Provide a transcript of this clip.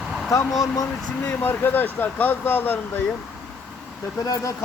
Tam ormanın içindeyim arkadaşlar. Kaz Dağları'ndayım. Tepelerden.